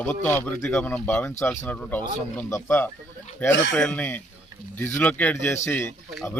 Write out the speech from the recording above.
ప్రభుత్వం అభివృద్ధిగా మనం భావించాల్సినటువంటి అవసరం ఉంటుంది తప్ప పేద ప్రజల్ని డిస్లొకేట్ చేసి.